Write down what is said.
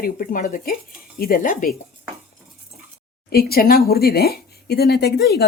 ಉಪ್ಪಿಟ್ಟು ಮಾಡೋದಕ್ಕೆ ಇದೆಲ್ಲ ಬೇಕು. ಈಗ ಚೆನ್ನಾಗಿ ಹುರಿದಿದೆ. ಇದನ್ನು ತೆಗೆದು ಈಗ.